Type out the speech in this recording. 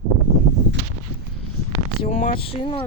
Цю машину.